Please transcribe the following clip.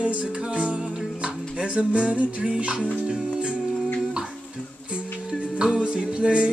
The cards as a meditation, and those he plays.